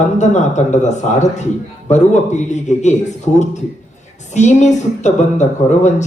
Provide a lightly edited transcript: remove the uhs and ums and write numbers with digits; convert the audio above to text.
ಸ್ಪಂದನ ತಂಡದ ಸಾರಥಿ, ಬರುವ ಪೀಳಿಗೆಗೆ ಸ್ಫೂರ್ತಿ, ಸೀಮೆ ಸುತ್ತ ಬಂದ ಕೊರವಂಜಿ.